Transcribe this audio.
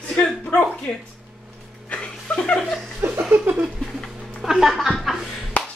Just broke it.